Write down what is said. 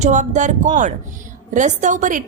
જવાબદાર કોણ? રસ્તા ઉપર.